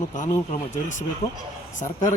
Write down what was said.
ಕಾನೂನು ಕ್ರಮ ಜರುಗಿಸಬೇಕು ಸರ್ಕಾರ.